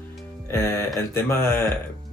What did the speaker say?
El tema.